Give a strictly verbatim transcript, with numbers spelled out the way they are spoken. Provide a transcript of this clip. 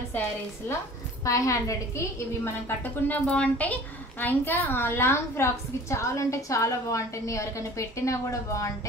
శారీస్లో ఫైవ్ హండ్రెడ్కి ఇవి మనం కట్టుకున్నా బాగుంటాయి. ఇంకా లాంగ్ ఫ్రాక్స్కి చాలా అంటే చాలా బాగుంటుంది, ఎవరికైనా పెట్టినా కూడా బాగుంటాయి.